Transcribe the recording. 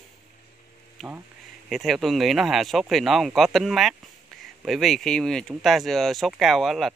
Đó. Thì theo tôi nghĩ nó hạ sốt thì nó không có tính mát, bởi vì khi chúng ta sốt cao á là.